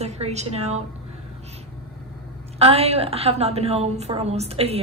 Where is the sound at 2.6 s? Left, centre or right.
Centre.